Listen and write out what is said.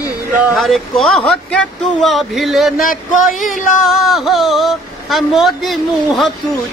अरे कह के तू अभिले न कोइला हो, आ मोदी मुँह तू।